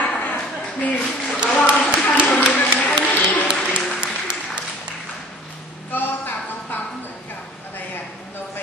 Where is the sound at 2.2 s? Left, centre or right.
Left.